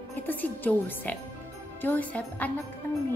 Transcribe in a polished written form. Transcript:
Ito si Joseph. Joseph, anak ng